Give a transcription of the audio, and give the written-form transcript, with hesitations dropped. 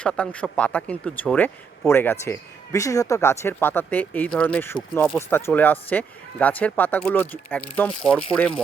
শতাংশ পাতা কিন্তু ঝরে পড়ে গেছে। বিশেষত গাছের পাতাতে এই ধরনের শুকনো অবস্থা চলে আসছে। গাছের পাতাগুলো একদম কড়কড়ে।